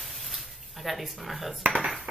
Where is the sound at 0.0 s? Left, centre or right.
Centre.